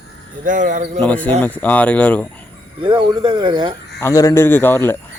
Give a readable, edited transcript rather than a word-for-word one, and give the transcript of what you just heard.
இதான் ஒரு அரை கிலோ. நம்ம சிஎம்எக்ஸ் அரை கிலோ இருக்கும். ஏதோ ஒன்று தாங்கிறாரு. அங்கே ரெண்டு இருக்குது கவரில்.